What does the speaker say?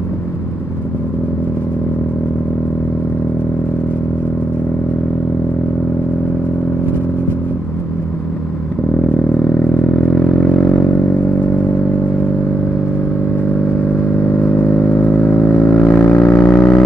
(no speech)